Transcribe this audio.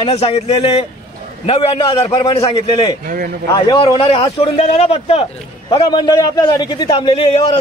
Final सांगितलेले 99,000 प्रमाणे सांगितलेले. हा व्यवहार होणारे, हात सोडून द्या ना फक्त. बघा मंडळी आपल्यासाठी किती थांबलेली आहे व्यवहार.